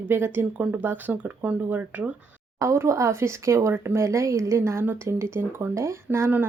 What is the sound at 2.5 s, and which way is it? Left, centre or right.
Speech, right.